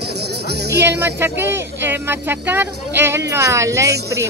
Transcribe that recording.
Y el machacar es la ley.